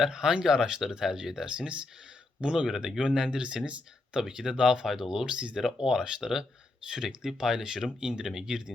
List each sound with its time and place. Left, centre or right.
0.1 s speech: right
2.6 s speech: centre
3.0 s speech: right
5.2 s speech: right
5.5 s speech: right
8.2 s speech: centre